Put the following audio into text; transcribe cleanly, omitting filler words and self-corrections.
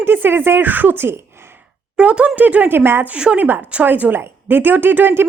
সিরিজের সূচি। প্রথম টি-20 ম্যাচ শনিবার 6 জুলাই, দ্বিতীয় টি-20।